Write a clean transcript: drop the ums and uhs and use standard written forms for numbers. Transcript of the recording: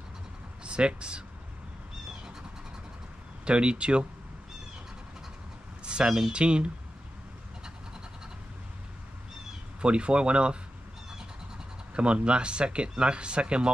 6, 32, 17, 44, one off. Come on, last second, last second.